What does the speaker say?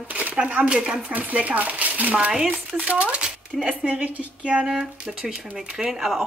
Dann haben wir ganz, ganz lecker Mais besorgt. Den essen wir richtig gerne. Natürlich, wenn wir grillen, aber auch